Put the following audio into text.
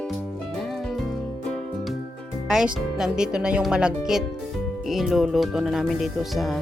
Ayan. Guys, nandito na yung malagkit. Iluluto na namin dito sa